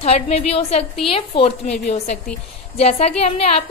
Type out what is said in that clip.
Third में भी हो सकती है, फोर्थ में भी हो सकती है। जैसा कि हमने आपको